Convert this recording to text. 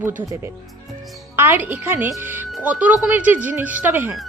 বুদ্ধদেবের। আর এখানে কত রকমের যে জিনিস, তবে হ্যাঁ,